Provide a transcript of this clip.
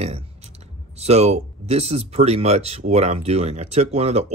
So this is pretty much what I'm doing. I took one of the